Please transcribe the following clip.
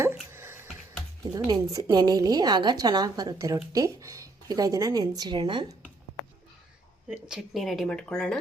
ಇದು ನೆನೆಲಿ, ಆಗ ಚೆನ್ನಾಗಿ ಬರುತ್ತೆ ರೊಟ್ಟಿ. ಈಗ ಇದನ್ನು ನೆನೆಸಿಡೋಣ. ಚಟ್ನಿ ರೆಡಿ ಮಾಡ್ಕೊಳ್ಳೋಣ.